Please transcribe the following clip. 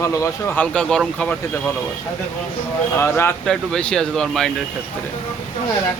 ভালোবাসো, হালকা গরম খাবার খেতে ভালোবাসো। হালকা গরম খাবার। আর রাগটা একটু বেশি আছে তোমার মাইন্ডের ক্ষেত্রে। হ্যাঁ, রাগ।